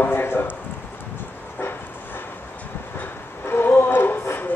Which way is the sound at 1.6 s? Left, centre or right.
Left.